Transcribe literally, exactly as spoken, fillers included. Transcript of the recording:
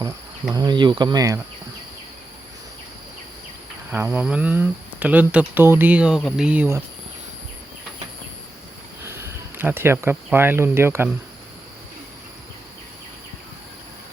ละมาอยู่กับแม่ละ ถามว่ามันเจริญเติบโตดีก็ก็ดีอยู่ครับ ถ้าเทียบกับควายรุ่นเดียวกัน